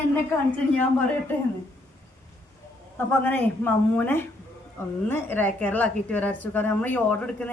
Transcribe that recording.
എന്നെ കാണിച്ച് ഞാൻ പറയട്ടെ എന്ന്. അപ്പോൾ അങ്ങനെ മമ്മൂനെ ഒന്ന് കേരളാക്കിയിട്ട് വരാച്ചു. കാരണം നമ്മൾ ഈ ഓർഡർ എടുക്കുന്ന.